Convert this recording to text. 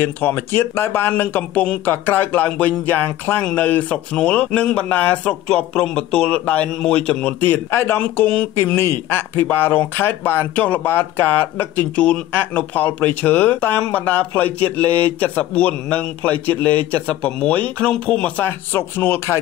ធម្មជាតិដែលបាននឹងកំពុងកក្រើកឡើងវិញយ៉ាងខ្លាំងនៅស្រុកស្នួល និងបណ្ដាស្រុកជាប់ព្រំប្រទល់ដែនមួយចំនួនទៀត។ ឯកឧត្តមគង់គឹមនី អភិបាលរងខេត្ត បានចុះល្បាតការដឹកជញ្ជូនអនុផលព្រៃឈើតាមបណ្ដាផ្លូវជាតិលេខ74 និងផ្លូវជាតិលេខ76 ក្នុងភូមិសាស្ត្រស្រុកស្នួល ខេត្ត